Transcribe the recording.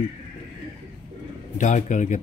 Dark colour के।